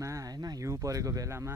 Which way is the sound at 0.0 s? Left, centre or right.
Right.